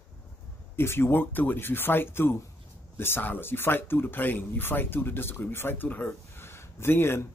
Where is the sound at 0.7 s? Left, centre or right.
Left.